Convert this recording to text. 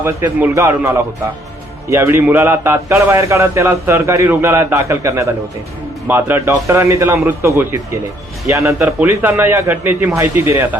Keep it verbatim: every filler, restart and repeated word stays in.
अवस्थेत मुलगा आढळून आला होता. यावेळी मुलाला तात्काळ बाहेर काढत त्याला सरकारी रुग्णालयात दाखल करण्यात आले होते. मात्र डॉक्टरांनी त्याला मृत घोषित केले. यानंतर पोलिसांना या घटनेची माहिती देण्यात आली.